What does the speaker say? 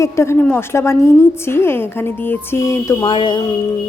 একটুখানি মশলা বানিয়ে নিচ্ছি। এখানে দিয়েছি তোমার।